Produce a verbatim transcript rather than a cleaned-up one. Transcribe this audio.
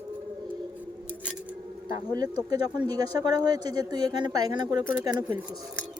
তাহলে তোকে যখন জিজ্ঞাসা করা হয়েছে যে তুই এখানে পায়খানা করে করে কেন ফেলছিস?